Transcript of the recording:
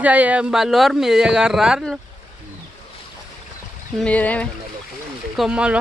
Ya hay un valor, mire, de agarrarlo. Mire cómo lo